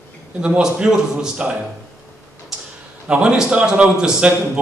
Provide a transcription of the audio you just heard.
In the most beautiful style. Now, when he started out this second book,